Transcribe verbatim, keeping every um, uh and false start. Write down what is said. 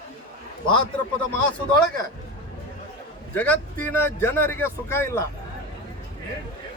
ಭಾದ್ರಪದ ಮಾಸದೊಳಗೆ ಜಗತ್ತಿನ ಜನರಿಗೆ ಸುಖ ಇಲ್ಲ.